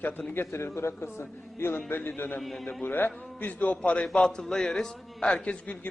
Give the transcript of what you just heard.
Zekatını getirir bırakırsın yılın belli dönemlerinde buraya. Biz de o parayı batılla yeriz. Herkes gül gibi.